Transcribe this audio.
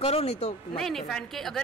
करो, नहीं तो मत करो। नहीं, फैन के अगर।